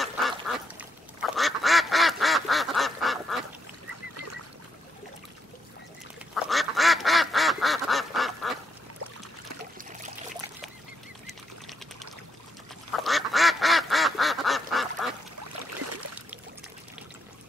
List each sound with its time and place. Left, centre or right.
0.7 s duck: centre
4.1 s goose: right
6.3 s duck: centre
11.2 s duck: centre
15.8 s a sound: right